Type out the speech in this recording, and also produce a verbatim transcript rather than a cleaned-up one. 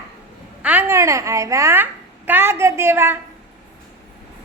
આંગણ આવ્યા કાગ દેવા.